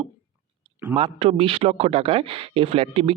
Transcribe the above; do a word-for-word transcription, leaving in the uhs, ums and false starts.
মাত্র বিশ লক্ষ টাকায় এই ফ্ল্যাটটি।